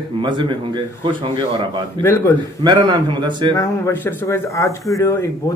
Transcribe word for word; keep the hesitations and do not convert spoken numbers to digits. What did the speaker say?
मजे में होंगे, खुश होंगे और आबाद भी। बिल्कुल। मेरा नाम है मुदस्सिर, मैं हूं मुबश्शिर। सो गाइस आज की वीडियो एक बहुत।